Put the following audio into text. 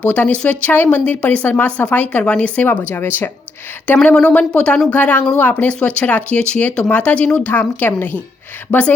પોતાની સ્વેચ્છાએ મંદિર પરિસરમાં સફાઈ કરવાની સેવા બજાવે છે. તેમણે મનોમન પોતાનું ઘર આંગણું આપણે સ્વચ્છ રાખીએ છીએ તો માતાજીનું ધામ કેમ નહીં? બસ.